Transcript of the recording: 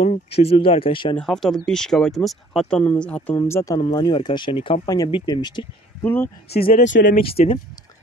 Çözüldü arkadaşlar. Yani haftalık 5 GB'ımız hattımıza tanımlanıyor arkadaşlar. Yani kampanya bitmemiştir. Bunu sizlere söylemek istedim.